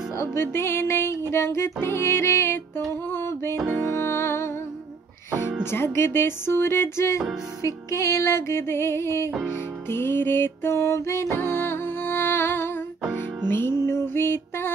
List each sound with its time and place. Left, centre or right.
0.1 s music: left
5.6 s music: left